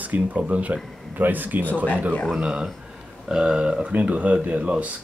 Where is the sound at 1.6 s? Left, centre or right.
Left.